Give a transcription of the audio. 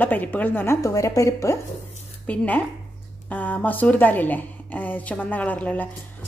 പരിപ്പുകൾ എന്ന് പറഞ്ഞാൽ തുവരപ്പരിപ്പ്, പിന്നെ മസൂർ ദാലില്ലേ, ചുമന്ന കളറിലുള്ള.